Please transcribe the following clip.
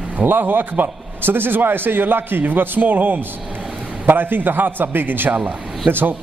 Allahu Akbar. So this is why I say you're lucky, you've got small homes. But I think the hearts are big, inshallah. Let's hope.